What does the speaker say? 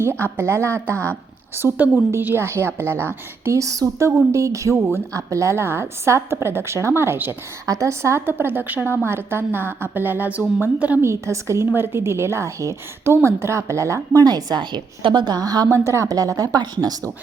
आपल्याला आता सूतगुंडी जी आहे आपल्याला ती सूतगुंडी घेऊन आपल्याला 7 प्रदक्षिणा मारायच्या आहेत. आता 7 प्रदक्षिणा मारताना आपल्याला जो मंत्र मी इथं स्क्रीनवरती दिलेला आहे तो मंत्र आपल्याला म्हणायचा आहे. तर बघा, हा मंत्र आपल्याला काय पाठ नसतो.